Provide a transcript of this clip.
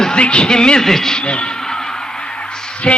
Müziğimiz için.